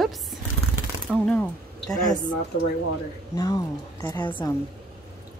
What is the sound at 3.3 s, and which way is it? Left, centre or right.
Speech, centre.